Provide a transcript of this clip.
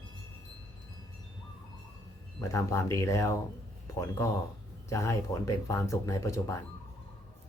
เมื่อทำความดีแล้ว ผลก็จะให้ผลเป็นความสุขในปัจจุบัน